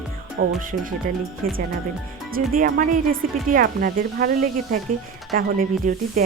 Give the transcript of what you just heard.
অবশ্যই সেটা লিখে জানাবেন। যদি আমার এই রেসিপিটি আপনাদের ভালো লেগে থাকে তাহলে ভিডিওটি